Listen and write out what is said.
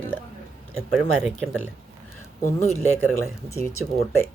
എപ്പോഴും വരയ്ക്കണ്ടല്ലോ. ഒന്നുമില്ല ഏക്കറുകളെ, ജീവിച്ചു പോട്ടെ.